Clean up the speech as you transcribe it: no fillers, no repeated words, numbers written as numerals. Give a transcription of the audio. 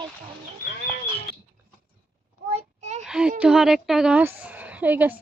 এই তো আরেকটা গাছ, এই গাছ।